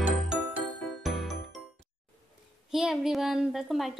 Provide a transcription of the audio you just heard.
Hey everyone, welcome back to